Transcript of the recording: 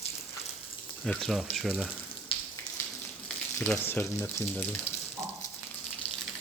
Etrafı şöyle biraz serinleteyim dedim.